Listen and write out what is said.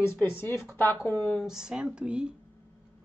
Em específico tá com cento e...